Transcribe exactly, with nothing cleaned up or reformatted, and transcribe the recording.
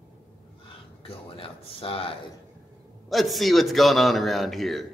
I'm going outside. Let's see what's going on around here.